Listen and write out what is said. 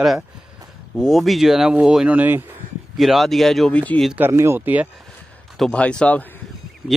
है वो भी जो है ना वो इन्होंने गिरा दिया है, जो भी चीज़ करनी होती है। तो भाई साहब।